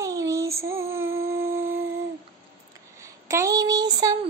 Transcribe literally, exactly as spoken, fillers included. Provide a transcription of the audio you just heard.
வீசு. கைவீசம்.